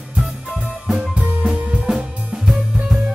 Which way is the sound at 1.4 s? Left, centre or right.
Right.